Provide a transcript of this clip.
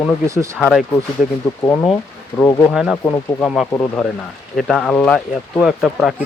কোনো কিছু ছাড়াই কচুতে কিন্তু কোনো রোগও হয় না, কোনো পোকামাকড়ও ধরে না। এটা আল্লাহ এত একটা প্রাকৃতিক।